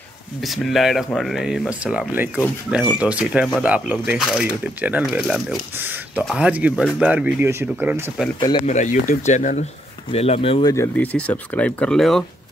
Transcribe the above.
बिस्मिल्लाहिर्रहमानिर्रहीम, अस्सलाम वालेकुम। मैं हूं तौसीफ़ अहमद, आप लोग देख रहे हो यूट्यूब चैनल वेला मेहू। तो आज की मज़ेदार वीडियो शुरू करने से पहले पहले मेरा यूट्यूब चैनल वेला मेहू है, जल्दी से सब्सक्राइब कर लो।